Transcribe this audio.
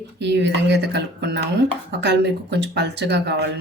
ఈ విధంగా అయితే కలుపుకున్నాము. ఒకవేళ మీకు కొంచెం పల్చగా కావాలంటే.